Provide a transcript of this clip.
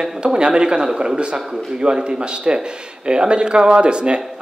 特にアメリカなどからうるさく言われていまして、アメリカはですね、